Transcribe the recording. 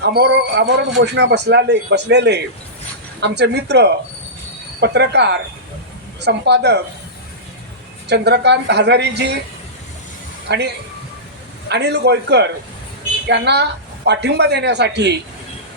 आमरण उपोषणा बसलेले आमचे मित्र, पत्रकार, संपादक चंद्रकांत हजारीजी आणि अनिल गोयकर यांना पाठिंबा देण्यासाठी.